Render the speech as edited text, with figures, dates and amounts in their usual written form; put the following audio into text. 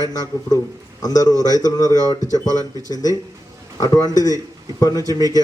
నాకు ఇప్పుడు అందరూ రైతులు ఉన్నారు కాబట్టి చెప్పాలనిపించింది. అటువంటిది ఇప్పటి నుంచి మీకు.